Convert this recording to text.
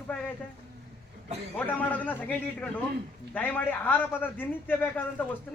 ಉಪಯೋಗ ಐತೆ? ತೋಟ ಮಾಡೋದನ್ನ ಸೆಕೆಂಡ್ ಇಟ್ಕೊಂಡು ದಯಮಾಡಿ ಆಹಾರ ಪದಾರ್ಥ ದಿನನಿತ್ಯ ಬೇಕಾದಂಥ ವಸ್ತು.